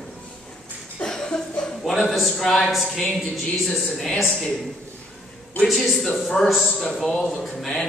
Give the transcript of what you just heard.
One of the scribes came to Jesus and asked him, "Which is the first of all the commandments?"